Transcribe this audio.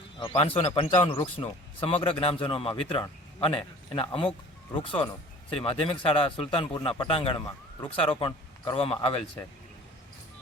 555 વૃક્ષનું સમગ્ર ગ્રામજનોમાં વિતરણ અને એના અમુક વૃક્ષોનું શ્રી માધ્યમિક શાળા સુલતાનપુરના પટાંગણમાં વૃક્ષારોપણ કરવામાં આવેલ છે.